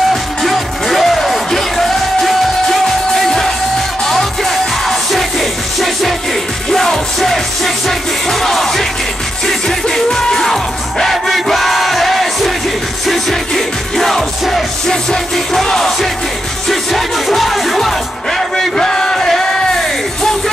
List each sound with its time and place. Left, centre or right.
0.1 s music: centre
15.3 s music: centre
18.6 s music: centre